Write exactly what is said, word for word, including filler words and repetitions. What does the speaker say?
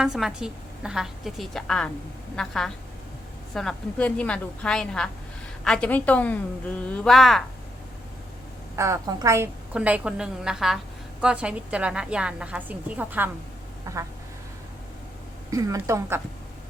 ตั้งสมาธินะคะเจทีจะอ่านนะคะ สำหรับเพื่อนๆที่มาดูไพ่นะคะ อาจจะไม่ตรงหรือว่า เออของใครคนใดคนหนึ่งนะคะ ก็ใช้วิจารณญาณนะคะ สิ่งที่เขาทำนะคะ มันตรงกับ